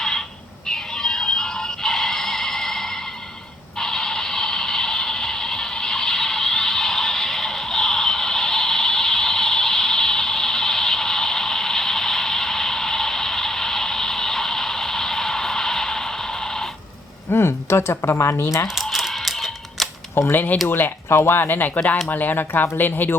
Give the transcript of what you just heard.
ก็จะประมาณนี้นะ ผมเล่นให้ดูแหละ เพราะว่าไหนๆก็ได้มาแล้วนะครับ เล่นให้ดู